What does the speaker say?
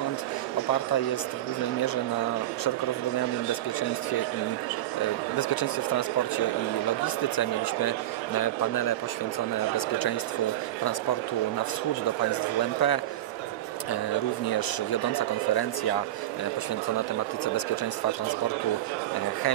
Oparta jest w głównej mierze na szeroko rozumianym bezpieczeństwie i bezpieczeństwie w transporcie i logistyce. Mieliśmy panele poświęcone bezpieczeństwu transportu na wschód do państw WMP. Również wiodąca konferencja poświęcona tematyce bezpieczeństwa transportu chemii.